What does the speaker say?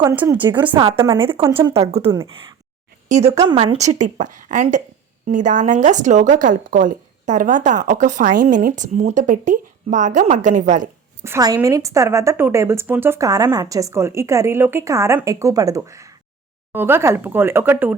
కొంచెం జిగురు శాతం అనేది కొంచెం తగ్గుతుంది. ఇదొక మంచి టిప్. అండ్ నిదానంగా స్లోగా కలుపుకోవాలి. తర్వాత ఒక 5 మినిట్స్ మూత పెట్టి బాగా మగ్గనివ్వాలి. 5 మినిట్స్ తర్వాత 2 టేబుల్ స్పూన్స్ ఆఫ్ కారం యాడ్ చేసుకోవాలి. ఈ కర్రీలోకి కారం ఎక్కువ పడదు. స్లోగా కలుపుకోవాలి. ఒక 2